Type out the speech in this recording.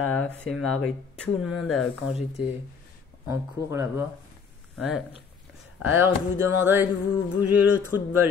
A fait marrer tout le monde quand j'étais en cours là-bas. Ouais. Alors je vous demanderai de vous bouger le trou de balle.